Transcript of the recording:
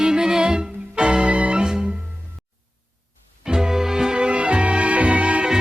Mnie.